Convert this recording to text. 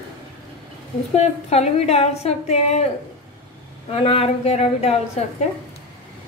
इसमें फल भी डाल सकते हैं, अनार वगैरह भी डाल सकते हैं।